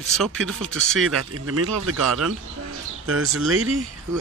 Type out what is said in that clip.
It's so beautiful to see that in the middle of the garden there is a lady who